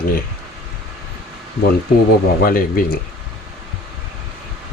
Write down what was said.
นี่ บนปูบ่บอกว่าเลขวิ่ง